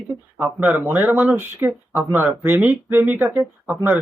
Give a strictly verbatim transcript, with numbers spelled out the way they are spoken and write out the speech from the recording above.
আপনার মনের মানুষকে, আপনার প্রেমিক প্রেমিকাকে, আপনার।